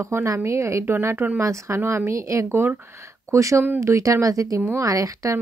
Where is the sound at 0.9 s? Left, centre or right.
Right.